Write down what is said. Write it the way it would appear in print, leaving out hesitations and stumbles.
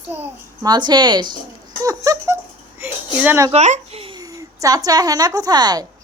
মাল শেষ। কি জানো কয় চাচা, হেনা কোথায়?